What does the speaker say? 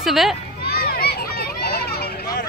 Of it.